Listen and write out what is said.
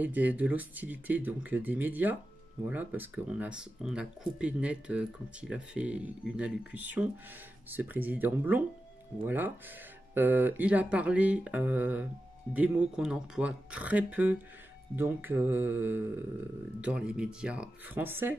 De l'hostilité donc des médias, voilà, parce qu'on a coupé net quand il a fait une allocution, ce président blond, voilà. Il a parlé des mots qu'on emploie très peu donc dans les médias français.